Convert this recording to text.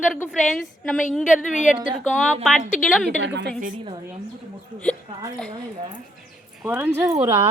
இங்கே இருக்கு ஃப்ரெண்ட்ஸ். நம்ம இங்கேருந்து வீடியோ எடுத்துருக்கோம். 10 கிலோமீட்டர் இருக்கு ஃப்ரெண்ட்ஸ். செடியில் வர எம்புட்டு மொட்டு காலையில் காலையில் குறைஞ்சது ஒரு.